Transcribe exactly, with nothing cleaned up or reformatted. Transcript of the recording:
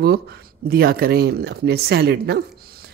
वो दिया करें अपने सैलड ना।